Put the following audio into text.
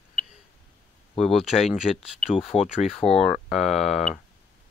We will change it to 434.